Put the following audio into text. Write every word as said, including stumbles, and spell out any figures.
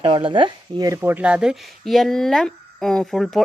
ഉള്ളത് ഈ ഒരു പോട്ടിൽ. അത് എല്ലാം ഫുൾ.